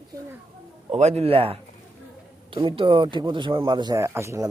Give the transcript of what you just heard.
ওবায়দুল্লাহ, তুমি তো ঠিকমতো সময় মাদ্রাসায় আসলে না।